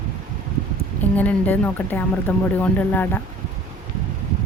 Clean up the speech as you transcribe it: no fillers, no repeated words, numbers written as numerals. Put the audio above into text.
എങ്ങനെയുണ്ട് നോക്കട്ടെ അമൃതം പൊടി കൊണ്ടുള്ള അട.